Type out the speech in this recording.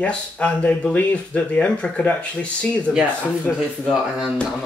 Yes, and they believed that the emperor could actually see them. Yeah, I completely forgot, and I'm